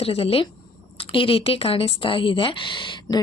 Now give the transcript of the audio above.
ಚಿತ್ರದಲ್ಲಿ ಈ ರೀತಿ ಕಾಣಿಸ್ತಾ ಇದೆ. ನೋಡಿ.